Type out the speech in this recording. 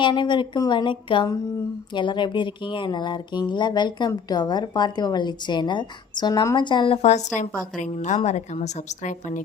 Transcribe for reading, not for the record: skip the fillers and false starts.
அனைவருக்கும் வணக்கம். எல்லோரும் எப்படி இருக்கீங்க? நல்லா இருக்கீங்களா? Welcome to our Parthibavalli channel. So நம்ம சேனலில் ஃபர்ஸ்ட் டைம் பார்க்குறீங்கன்னா மறக்காமல் சப்ஸ்கிரைப் பண்ணி.